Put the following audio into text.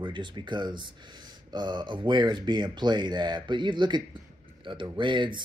Just because of where it's being played at. But you look at the Reds.